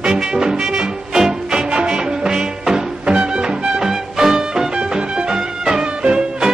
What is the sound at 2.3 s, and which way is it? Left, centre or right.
Music, centre.